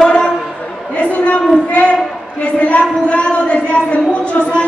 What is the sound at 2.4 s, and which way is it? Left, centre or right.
Speech, left.